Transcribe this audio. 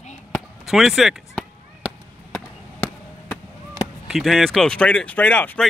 20 seconds. Keep the hands closed. Straight out. Straight.